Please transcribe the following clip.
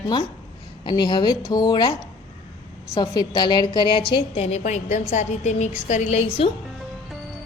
અને હવે થોડા સફેદ તલ એડ કર્યા છે, તેને પણ એકદમ સારી રીતે મિક્સ કરી લઈશું.